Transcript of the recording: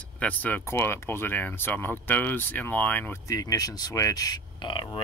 That's the coil that pulls it in. So I'm gonna hook those in line with the ignition switch.